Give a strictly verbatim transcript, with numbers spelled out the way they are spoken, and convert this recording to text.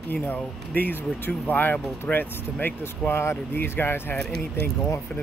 You know, these were two viable threats to make the squad, or these guys had anything going for them.